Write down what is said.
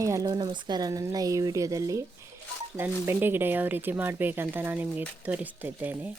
Hello, ನಮಸ್ಕಾರ. ನನ್ನ ಈ ವಿಡಿಯೋದಲ್ಲಿ ನನ್ನ ಬೆಂಡೆ ಗಿಡ ಯಾವ ರೀತಿ ಮಾಡಬೇಕಂತ ನಾನು ನಿಮಗೆ ತೋರಿಸ್ತಿದ್ದೇನೆ.